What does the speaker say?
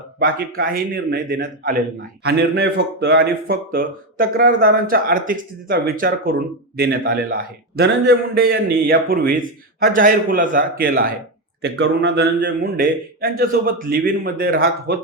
बाकी काही निर्णय देण्यात आलेला नाही. हा निर्णय फक्त आणि फक्त तक्रारदारांच्या आर्थिक स्थितीचा विचार करून देण्यात आलेला आहे. धनंजय मुंडे यांनी यापूर्वीच हा जाहीर खुलासा केला आहे. ते करुणा धनंजय मुंडे यांच्यासोबत लिव्ह मध्ये राहत होते.